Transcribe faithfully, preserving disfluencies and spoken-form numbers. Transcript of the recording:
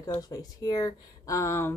Ghostface here. Um,